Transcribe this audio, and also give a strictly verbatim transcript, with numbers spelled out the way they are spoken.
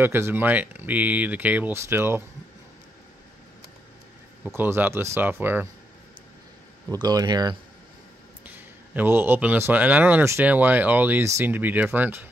Because it might be the cable still. We'll close out this software. We'll go in here and we'll open this one. And I don't understand why all these seem to be different.